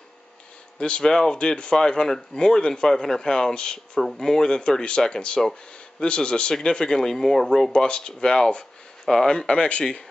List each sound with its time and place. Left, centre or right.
0.7 s speech: left